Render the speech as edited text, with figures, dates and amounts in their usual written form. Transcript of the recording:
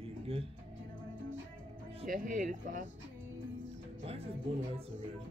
Eating good? Yeah, here it is bare. Why is this one eye so red?